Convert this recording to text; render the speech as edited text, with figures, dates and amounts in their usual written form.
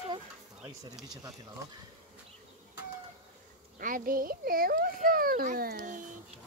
Hai să ridice tati la loc. Bine, ușor. Așa.